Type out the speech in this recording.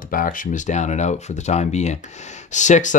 The Backstrom is down and out for the time being. 6.